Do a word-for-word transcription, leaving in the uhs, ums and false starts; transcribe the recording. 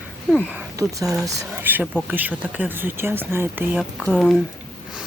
Ну, тут зараз ще поки що таке взуття, знаєте, як. ем,